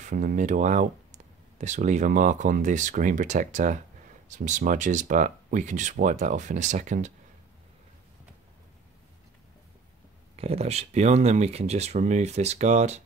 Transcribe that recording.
From the middle out. This will leave a mark on this screen protector, some smudges, but we can just wipe that off in a second. Okay, that should be on. Then we can just remove this guard.